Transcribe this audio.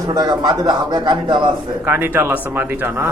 টাকা, মাদিরা হালকা কানি ডাল আছে। কানিটাল আছে মাদিটা না?